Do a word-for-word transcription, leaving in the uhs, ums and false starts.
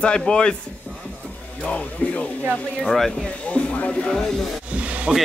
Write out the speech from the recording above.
Tight, boys. Yo, Tito. Yeah, put yours All right. here. Oh my God. Okay.